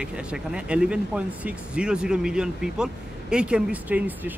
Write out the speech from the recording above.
সেখানে 11.600 million people এই Cambridge train station.